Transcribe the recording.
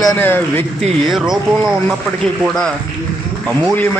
అనే వ్యక్తి ఏ రూపంలో ఉన్నప్పటికీ కూడా అమూల్యమైన.